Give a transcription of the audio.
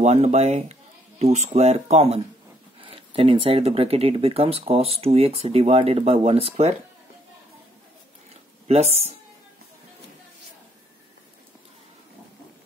1 by 2 square common. Then inside the bracket it becomes cos 2x divided by 1 square plus.